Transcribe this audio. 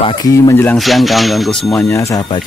Pagi menjelang siang kawan-kawanku semuanya, sahabat.